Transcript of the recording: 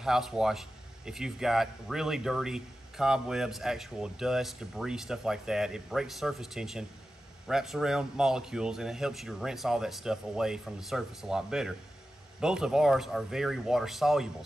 House wash if you've got really dirty cobwebs, actual dust, debris, stuff like that. It breaks surface tension, wraps around molecules, and it helps you to rinse all that stuff away from the surface a lot better. Both of ours are very water soluble.